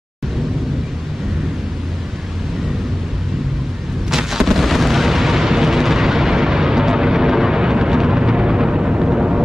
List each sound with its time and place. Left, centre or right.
4.1 s artillery fire: centre